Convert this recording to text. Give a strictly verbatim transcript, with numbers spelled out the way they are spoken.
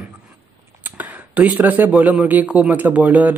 तो इस तरह से बॉयलर मुर्गी को मतलब बॉयलर।